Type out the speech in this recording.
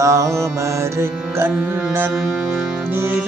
Thamarai Kannan.